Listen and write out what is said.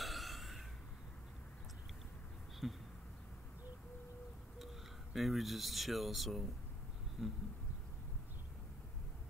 Maybe just chill so.